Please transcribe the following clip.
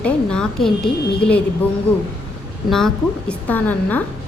నాకేంటి మిగిలేది బొంగు? నాకు ఇస్తానన్న.